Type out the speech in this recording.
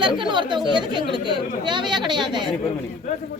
கிளர்க்குன்னு ஒருத்தவங்க எதுக்கு எங்களுக்கு தேவையா கிடையாது.